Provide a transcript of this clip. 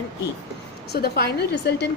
A. So the final resultant